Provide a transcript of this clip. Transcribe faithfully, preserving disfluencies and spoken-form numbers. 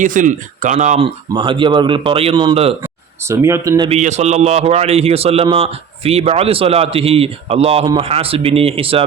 ഹദീസിൽ കാണാം, മഹദി അവർ പറയുന്നുണ്ട്, സമിഅത്തു നബിയ സല്ലല്ലാഹു അലൈഹി വസല്ലമ ഫീ ബഅദി സ്വലാത്തിഹി അല്ലാഹുമ്മ ഹാസിബ്നി ഹിസാബ്.